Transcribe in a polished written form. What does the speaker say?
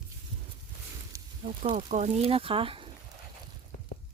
แล้วก็กอนี้นะคะ